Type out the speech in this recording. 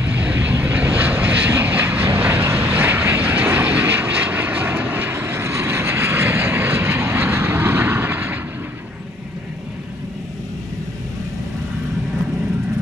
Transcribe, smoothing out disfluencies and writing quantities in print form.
(no speech)